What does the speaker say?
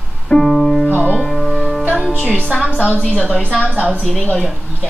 好，跟住三手指就對三手指，呢個容易嘅。